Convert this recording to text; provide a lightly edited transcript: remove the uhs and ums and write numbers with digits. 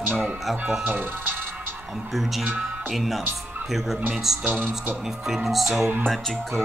No alcohol. I'm boujee enough. Pyramid stones got me feeling so magical.